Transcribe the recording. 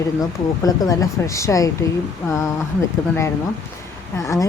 പൂക്കളൊക്കെ നല്ല ഫ്രഷായിട്ട് നിൽക്കുന്നുണ്ടായിരുന്നു. അങ്ങനെ.